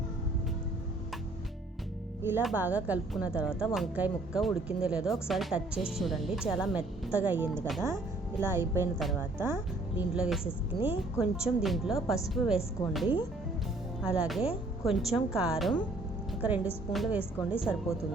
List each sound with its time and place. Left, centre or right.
2.3 s speech: centre